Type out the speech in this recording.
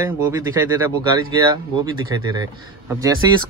वो भी दिखाई दे रहा है, वो गाड़ी गया वो भी दिखाई दे रहा है। अब जैसे ही इस